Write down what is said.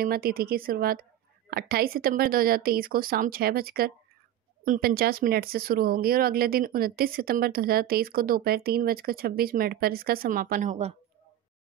तिथि की शुरुआत 28 सितंबर 2023 को शाम 6:49 से शुरू होगी और अगले दिन 29 सितंबर 2023 को दोपहर 3:26 पर इसका समापन होगा।